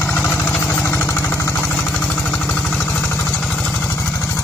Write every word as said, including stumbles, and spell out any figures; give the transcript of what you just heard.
(no speech)